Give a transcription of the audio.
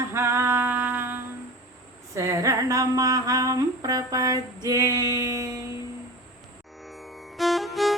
శరణమహం ప్రపద్యే.